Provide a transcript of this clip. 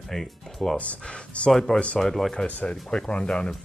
8 Plus. Side by side, like I said, quick rundown of